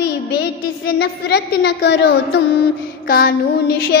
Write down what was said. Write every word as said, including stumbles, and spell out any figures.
बेटी से नफरत न करो तुम, कानून।